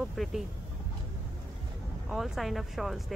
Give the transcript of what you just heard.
Pretty. All kind of shawls.